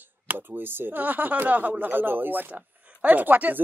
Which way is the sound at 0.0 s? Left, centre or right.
Right.